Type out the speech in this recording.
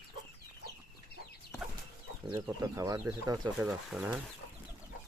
যে কত খাবার দিয়েছে তাও চোখে যাচ্ছে না।